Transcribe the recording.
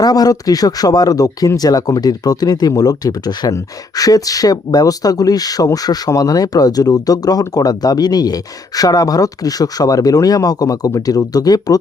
সারা ভারত কৃষক সভার দক্ষিণ জেলা কমিটির প্রতিনিধিমূলক ডেপুটেশন। সেচ ব্যবস্থাগুলির সমস্যার সমাধানে প্রয়োজনীয় উদ্যোগ গ্রহণ করার দাবি নিয়ে সারা ভারত কৃষক সভার বিলোনিয়া মহকুমা কমিটির উদ্যোগে।